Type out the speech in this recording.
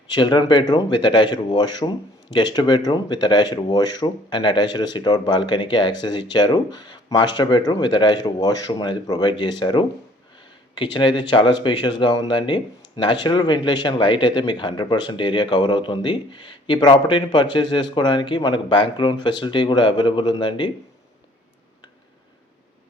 Children bedroom with attached washroom, guest bedroom with attached washroom and attached sitout బాల్కనీకి access ఇచ్చారు. Master bedroom with attached washroom అనేది provide చేశారు. Kitchen అయితే చాలా స్పేషియస్గా ఉందండి. Natural ventilation light అయితే మీకు 100% ఏరియా కవర్ అవుతుంది. ఈ ప్రాపర్టీని పర్చేస్ చేసుకోవడానికి మనకు bank loan facility కూడా అవైలబుల్ ఉందండి.